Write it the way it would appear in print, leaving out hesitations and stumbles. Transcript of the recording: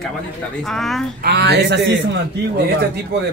Cabalita de esta. Ah, esas sí son antiguas. De este tipo de.